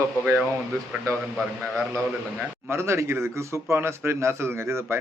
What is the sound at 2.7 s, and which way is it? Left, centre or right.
A man's voice, right.